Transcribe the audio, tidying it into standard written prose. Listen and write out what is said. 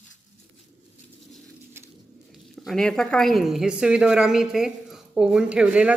आणि आता काही नाही, हे सुई दोरा मी इथे ओवून ठेवलेला.